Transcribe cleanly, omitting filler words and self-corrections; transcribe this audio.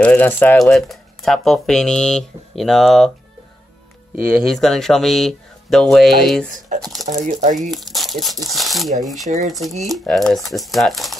We're gonna start with Tapu Fini, you know. Yeah, he's gonna show me the ways. It's a he. Are you sure it's a he? It's not.